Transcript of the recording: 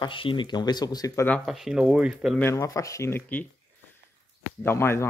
Faxina aqui. Vamos ver se eu consigo fazer uma faxina hoje, pelo menos uma faxina aqui. Dá mais uma.